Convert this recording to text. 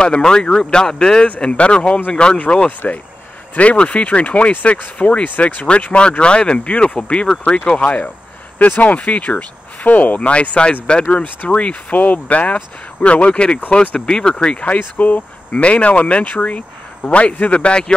By the MurrayGroup.biz and Better Homes and Gardens Real Estate. Today we're featuring 2646 Richmar Drive in beautiful Beavercreek, Ohio. This home features full nice sized bedrooms, 3 full baths. We are located close to Beavercreek High School, Main Elementary, right through the backyard.